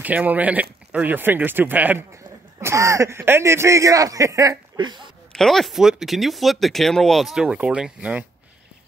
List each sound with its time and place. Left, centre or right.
0.0 s speech: right
2.6 s speech: right
5.3 s speech: centre
5.8 s speech: centre
7.4 s speech: right